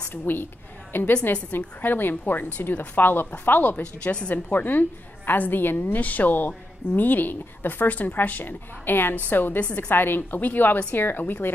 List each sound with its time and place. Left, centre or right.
0.1 s a woman's voice: left